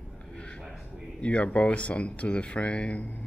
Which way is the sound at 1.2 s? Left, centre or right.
Left.